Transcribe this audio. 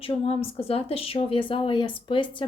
Хочу вам сказати, що в'язала я спицями.